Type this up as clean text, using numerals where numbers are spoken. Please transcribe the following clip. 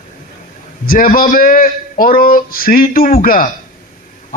Jebabe oro swi tubukha.